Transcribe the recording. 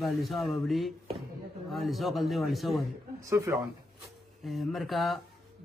Baa lisoo abaabuliyey, waa lisoo qalday, waa lisoo waday. Si fiican. Markaa.